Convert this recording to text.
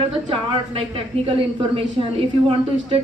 The chart like technical information. If you want to study.